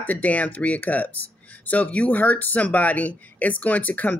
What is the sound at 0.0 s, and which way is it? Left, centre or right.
Speech, left.